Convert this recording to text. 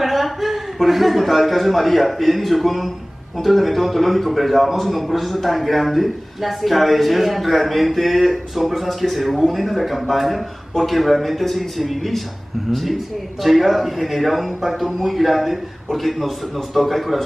¿Verdad? Por eso les contaba el caso de María. Ella inició con un tratamiento odontológico, pero ya vamos en un proceso tan grande que a veces realmente son personas que se unen a la campaña porque realmente se sensibiliza, ¿sí? Sí, llega y genera un impacto muy grande porque nos toca el corazón.